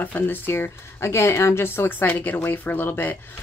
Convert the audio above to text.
Of fun this year. Again, and I'm just so excited to get away for a little bit.